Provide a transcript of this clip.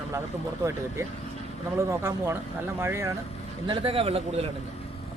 നമ്മൾ അകത്തും പുറത്തുമായിട്ട് കെട്ടിയ. അപ്പോൾ നമ്മൾ നോക്കാൻ പോവാണ്. നല്ല മഴയാണ്, ഇന്നലത്തേക്കാൾ വെള്ളം കൂടുതലാണ് ഇന്ന്.